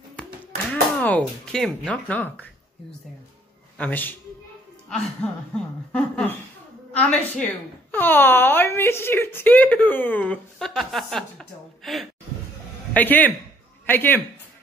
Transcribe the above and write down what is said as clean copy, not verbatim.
Ow! Kim, knock knock. Who's there? Amish. Amish who? Oh, I miss you too! Such a dope. Hey Kim! Hey Kim!